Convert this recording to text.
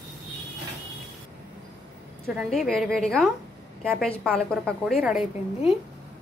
చూడండి, వేడివేడిగా క్యాబేజ్ పాలకూర పకోడీ రెడీ అయిపోయింది.